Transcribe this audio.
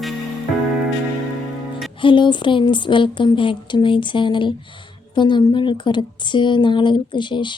Hello friends, welcome back to my channel. അപ്പോൾ നമ്മൾ കുറച്ച് നാളുകൾക്ക് ശേഷം.